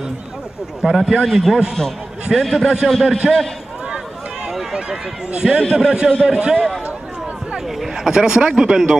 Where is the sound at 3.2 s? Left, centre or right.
Centre.